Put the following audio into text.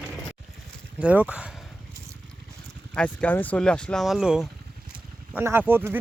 যাই হোক, আজকে আমি চলে আসলাম আলো, মানে প্রতিদিন।